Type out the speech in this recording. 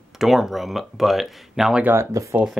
dorm room, but now I got the full thing.